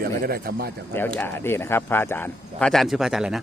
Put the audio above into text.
ดี๋ยวก็จะได้ธรรมะจาก เดี๋ยวจะนี่นะครับพระอาจารย์พระอาจารย์ชื่อพระอาจารย์อะไรนะ